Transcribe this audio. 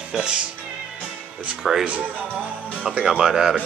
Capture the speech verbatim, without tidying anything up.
That's, it's crazy. I think I might add a